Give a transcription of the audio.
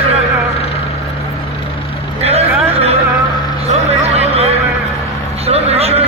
甘肃省省委常委、省委宣。